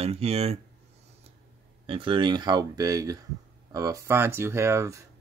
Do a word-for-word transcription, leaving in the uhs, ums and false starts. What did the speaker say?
In here, including how big of a font you have.